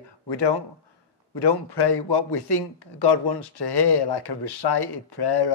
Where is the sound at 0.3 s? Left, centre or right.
Left.